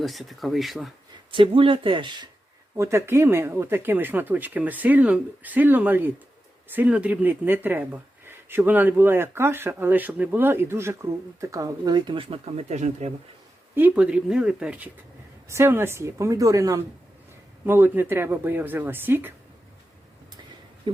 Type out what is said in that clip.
Ось така вийшла. Цибуля теж отакими шматочками сильно, сильно малі, сильно дрібнить не треба. Щоб вона не була як каша, але щоб не була і дуже така великими шматками теж не треба. І подрібнили перчик. Все у нас є. Помідори нам молоть не треба, бо я взяла сік. І